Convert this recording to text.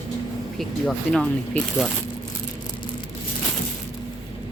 พริกหยวกพี่น้องนี่พริกหยวก